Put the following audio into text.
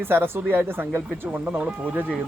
സരസ്വതിയായിട്ട് സങ്കല്പിച്ചുകൊണ്ട് നമ്മൾ പൂജ ചെയ്യുന്നു.